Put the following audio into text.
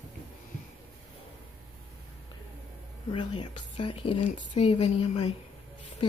Really upset he didn't save any of my